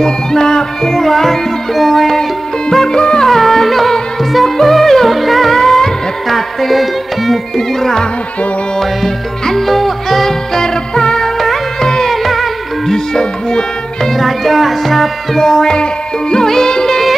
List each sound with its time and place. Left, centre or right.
0.0 s music: left; by 2.1 s centre
2.7 s music: centre
3.0 s music: left
3.3 s music: centre
5.5 s music: centre
7.5 s music: centre
9.6 s music: centre; by 12.1 s left
12.1 s music: centre
12.8 s music: centre
14.1 s music: centre
15.3 s music: centre